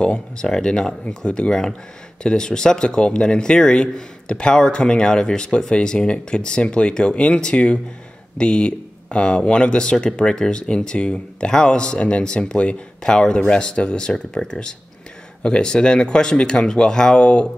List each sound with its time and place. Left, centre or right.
0.0 s speech: centre